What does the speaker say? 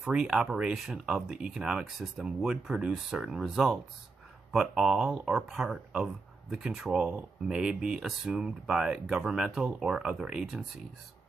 Free operation of the economic system would produce certain results, but all or part of the control may be assumed by governmental or other agencies.